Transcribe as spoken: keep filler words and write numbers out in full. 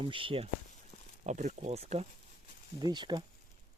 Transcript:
Ще абрикоска дичка.